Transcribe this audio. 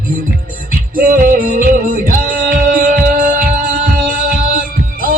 ओ यार।